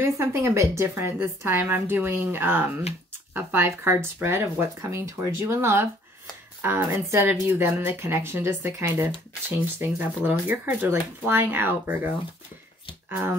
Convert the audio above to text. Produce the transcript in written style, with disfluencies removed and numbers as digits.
Doing something a bit different this time. I'm doing a 5-card spread of what's coming towards you in love. Instead of you, them, and the connection, just to kind of change things up a little. Your cards are like flying out, Virgo.